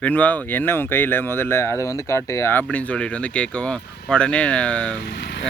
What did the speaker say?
வெண்பா என்ன உன் கையில் முதல்ல அதை வந்து காட்டு அப்படின்னு சொல்லிட்டு வந்து கேட்கவும் உடனே.